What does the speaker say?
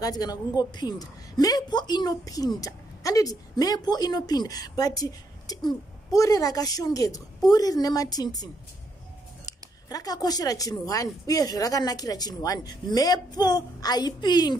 Kana kungopinda mhepo inopinda, handiti? Mhepo inopinda, but buri rakashongedzwa, buri rine matintini rakakoshera chinhu 1, uyezve rakanakira chinhu 1: mhepo haipindi.